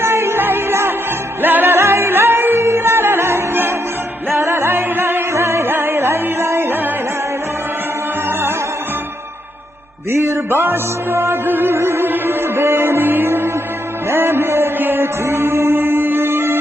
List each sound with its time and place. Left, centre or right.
0.0 s music: right
6.7 s music: right
8.3 s music: right
10.1 s music: right